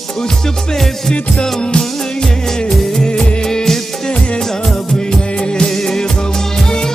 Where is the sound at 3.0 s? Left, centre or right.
Left.